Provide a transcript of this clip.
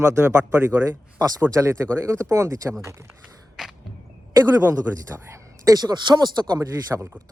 মাধ্যমে বাটপারি করে, পাসপোর্ট জালিয়াতি করে, এগুলো তো প্রমাণ দিচ্ছে আপনাদেরকে। এগুলি বন্ধ করে দিতে হবে। এই সকল সমস্ত কমিটি রিশাফল করতে।